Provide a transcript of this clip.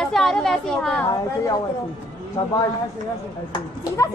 ऐसे आ रहे हो वैसे ही, हाँ। ऐसे ही आओ, ऐसे ही। शाबाश, ऐसे ऐसे ऐसे। सीधा।